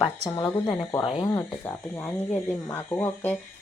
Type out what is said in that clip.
പച്ചമുളകും തന്നെ കുറേ അങ്ങ് ഇട്ടിക്കുക. അപ്പം ഞാൻ കരുതി ഉമ്മാക്കും ഒക്കെ.